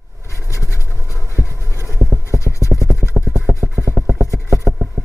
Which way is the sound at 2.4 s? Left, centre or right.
Left.